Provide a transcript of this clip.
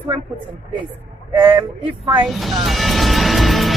When put in place, if fines are.